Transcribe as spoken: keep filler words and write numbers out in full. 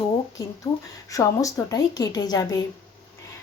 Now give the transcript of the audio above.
রোগ কিন্তু সমস্তটাই কেটে যাবে।